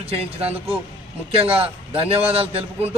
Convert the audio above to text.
చేయించినందుకు ముఖ్యంగా ధన్యవాదాలు తెలుపుకుంటూ.